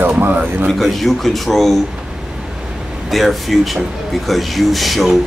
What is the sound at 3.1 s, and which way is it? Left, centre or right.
Speech, centre.